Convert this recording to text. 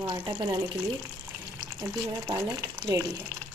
आटा बनाने के लिए। अभी हमारा पालक रेडी है।